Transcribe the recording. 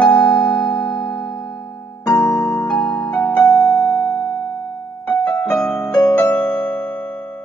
(no speech)